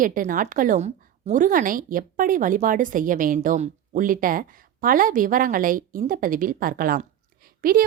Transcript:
8 நாட்களும் முருகனை எப்படி வழிபாடு செய்ய வேண்டும் உள்ளிட்ட பல விவரங்களை இந்த பதிவில் பார்க்கலாம். வீடியோ.